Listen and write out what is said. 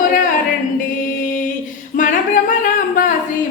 రండి మన భ్రమరాంబ శ్రీ.